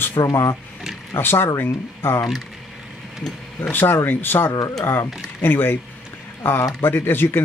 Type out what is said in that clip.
From a soldering solder anyway, but as you can